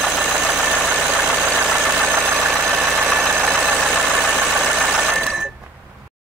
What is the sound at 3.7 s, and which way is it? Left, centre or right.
Engine, centre.